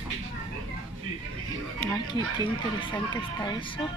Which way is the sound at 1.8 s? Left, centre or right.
Centre.